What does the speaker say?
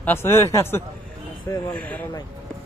আছে আছে। আছে, মাল আরো নাই।